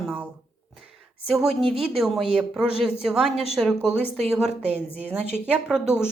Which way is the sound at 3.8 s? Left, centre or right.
Left.